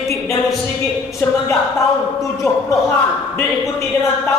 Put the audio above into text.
Demi sedikit semenjak tahun 70-an, diikuti dengan tahun.